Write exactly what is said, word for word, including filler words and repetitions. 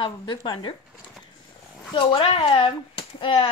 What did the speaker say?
I have a big binder. So what I have. Uh,